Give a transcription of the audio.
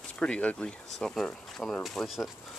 It's pretty ugly, so I'm gonna replace it.